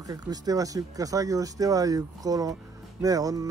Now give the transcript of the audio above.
穫しては出荷作業してはいう、このね、同